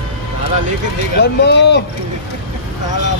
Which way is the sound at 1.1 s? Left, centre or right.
Left.